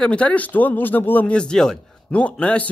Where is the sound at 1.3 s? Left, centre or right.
Centre.